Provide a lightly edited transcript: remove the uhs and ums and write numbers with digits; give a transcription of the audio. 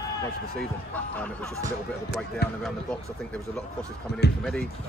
most of the season. It was just a little bit of a breakdown around the box. I think there was a lot of crosses coming in from Eddie.